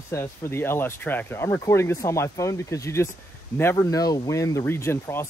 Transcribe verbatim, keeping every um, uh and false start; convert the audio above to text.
Process for the L S tractor. I'm recording this on my phone because you just never know when the regen process